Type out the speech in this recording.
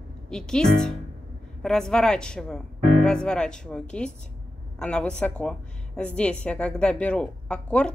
И кисть разворачиваю кисть, она высоко. Здесь я, когда беру аккорд,